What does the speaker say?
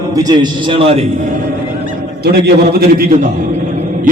വിജേഷ് ചേളാരി തുടങ്ങിയവർ അവതരിപ്പിക്കുന്ന.